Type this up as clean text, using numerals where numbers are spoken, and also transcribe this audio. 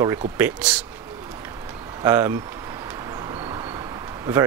Historical bits. A very